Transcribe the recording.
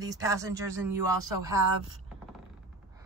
These passengers, and you also have